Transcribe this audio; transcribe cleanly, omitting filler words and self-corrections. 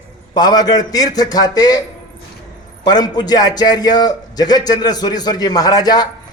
પાવાગઢ તીર્થ ખાતે પરમ પૂજ્ય આચાર્ય જગતચંદ્ર સુરીશ્વરજી મહારાજા.